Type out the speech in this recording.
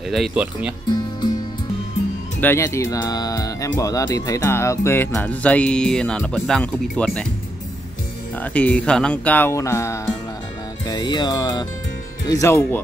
Để dây tuột không nhé. Đây nhé, thì là em bỏ ra thì thấy là ok, là dây là nó vẫn đang không bị tuột này. Đó, thì khả năng cao là cái dâu của.